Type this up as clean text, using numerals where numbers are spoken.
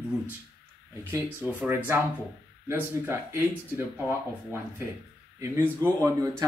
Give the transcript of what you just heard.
Root. Okay, so for example, let's look at 8 to the power of 1/3. It means go on your